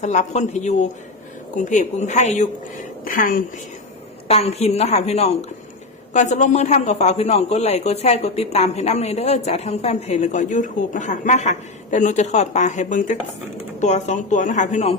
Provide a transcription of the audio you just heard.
สำหรับคนที่อยู่ กรุงเทพกรุงไทยอยู่ทาง ต่างถิ่นเนาะคะพี่น้อง ก่อนจะลงมือทำก็ฝากพี่น้องกดไลค์กดแชร์กดติดตามให้นำในเด้อจากทั้งแฟนเพจแล้วก็ YouTube นะคะมาค่ะเดี๋ยวหนูจะทอดปลาให้เบิ่งจัก ตัวสองตัวนะคะ พี่น้อง